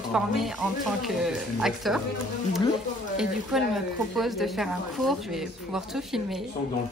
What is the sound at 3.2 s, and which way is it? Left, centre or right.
Speech, centre.